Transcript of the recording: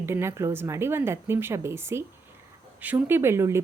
ಲಿಡ್ಡನ್ನು close ಮಾಡಿ ಒಂದು 10 ನಿಮಿಷ ಬೇಯಿಸಿ. ಶುಂಠಿ ಬೆಳ್ಳುಳ್ಳಿ.